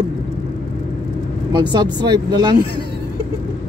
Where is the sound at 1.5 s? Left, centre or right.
Centre.